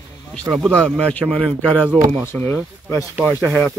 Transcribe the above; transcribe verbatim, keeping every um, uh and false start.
İşte bu da məhkəmənin qərəzli olmasını və sifarişdə həyat.